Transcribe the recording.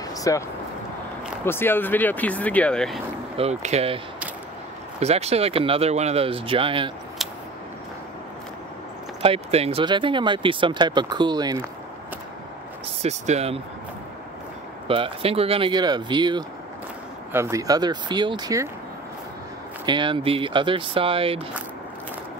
So we'll see how this video pieces together. Okay. There's actually like another one of those giant pipe things, which I think it might be some type of cooling system. But I think we're gonna get a view of the other field here and the other side.